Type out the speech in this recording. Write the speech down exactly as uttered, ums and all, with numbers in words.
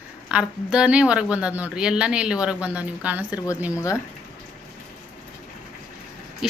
ಅರ್ಧನೇ ಹೊರಗೆ ಬಂದದ ನೋಡ್ರಿ, ಎಲ್ಲನೇ ಇಲ್ಲಿ ಹೊರಗೆ ಬಂದವ, ನೀವು ಕಾಣಿಸ್ತಿರ್ಬೋದು ನಿಮ್ಗೆ.